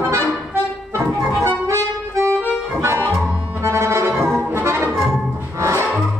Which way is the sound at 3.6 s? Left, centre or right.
Right.